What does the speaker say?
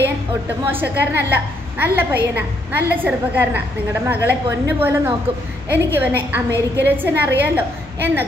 പയ്യൻ ഒട്ടും മോശക്കാരനല്ല, നല്ല പയ്യനാ, നല്ല ചെറുപ്പക്കാരനാ, നിങ്ങളുടെ മകളെ പൊന്നു പോലെ നോക്കും. എനിക്കിവനെ അമേരിക്കയിൽ വെച്ച് തന്നെ അറിയാലോ എന്ന്.